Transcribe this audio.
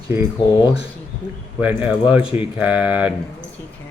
She cooks She cook whenever she can. Whenever she can.